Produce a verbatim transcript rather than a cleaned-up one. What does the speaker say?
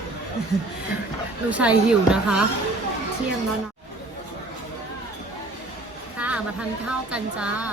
ลูกชายหิวนะคะ เที่ยงแล้วเนาะ ค่ะ มาทานข้าวกันจ้า